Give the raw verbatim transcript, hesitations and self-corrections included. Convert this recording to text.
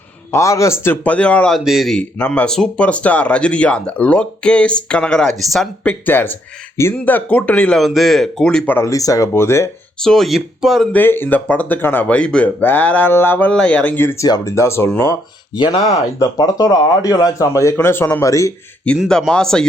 August பதினாலாம் தேதி நம்ம super star Rajinikanth, Lokesh Kanagaraj, Sun pictures இந்த கூட்டணியில் வந்து கூலி படம் ரிலீஸ் ஆக போகுது. ஸோ இப்போ இருந்தே இந்த படத்துக்கான வைபு வேற லெவலில் இறங்கிருச்சு அப்படின்னு தான் சொல்லணும். ஏன்னா இந்த படத்தோட ஆடியோ லான்ச் நம்ம ஏற்கனவே சொன்ன மாதிரி இந்த மாதம்.